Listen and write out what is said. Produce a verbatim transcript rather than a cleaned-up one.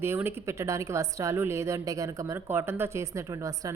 దేవునికి పెట్టడానికి వస్త్రాలు, లేదంటే కనుక మనం కాటన్తో చేసినటువంటి వస్త్రాన్ని.